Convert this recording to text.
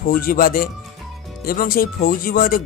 ফৌজিবাদে এবং সেই ফৌজিবাদে।